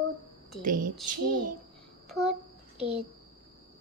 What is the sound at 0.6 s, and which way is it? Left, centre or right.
Speech, right.